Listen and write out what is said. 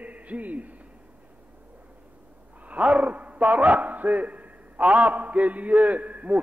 चीज हर तरह से आपके लिए।